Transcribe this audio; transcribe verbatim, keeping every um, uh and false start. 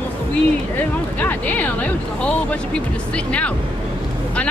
Weed. And I'm like, God damn, like, it was just a whole bunch of people just sitting out. And